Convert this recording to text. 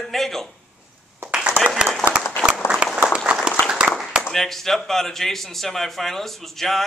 Nagel. Victory. Next up out of Jason semifinalist was John.